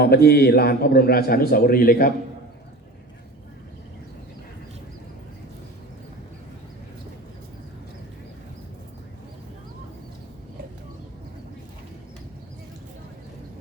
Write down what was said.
มาที่ลานพระบรมราชานุสาวรีย์เลยครับ